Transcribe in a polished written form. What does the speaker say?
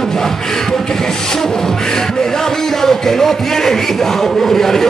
Porque Jesús le da vida a lo que no tiene vida. Oh, gloria a Dios.